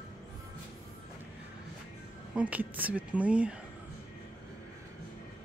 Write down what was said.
Вон какие-то цветные.